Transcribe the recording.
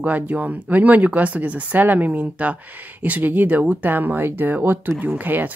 Fogadjon, vagy mondjuk azt, hogy ez a szellemi minta, és hogy egy idő után majd ott tudjunk helyet.